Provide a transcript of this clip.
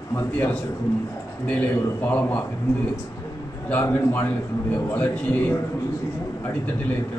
மத்திய அரசிற்கும் இடையிலே ஒரு பாலமாக இருந்து ஜார்க்கண்ட் மாநிலத்தினுடைய வளர்ச்சியை அடித்தட்டில் இருக்கிற.